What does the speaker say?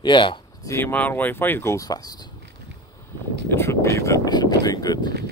Yeah, TMR Wi-Fi goes fast. It should be doing good.